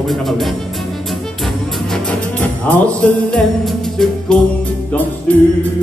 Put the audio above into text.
Ik ga nou weg. Als de lente komt, dan stuur.